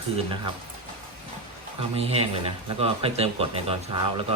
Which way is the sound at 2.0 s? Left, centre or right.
Centre.